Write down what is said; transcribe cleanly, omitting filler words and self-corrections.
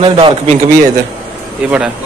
Dark pink भी है इधर, ये बड़ा है।